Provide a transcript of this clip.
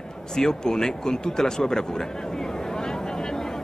Si oppone con tutta la sua bravura.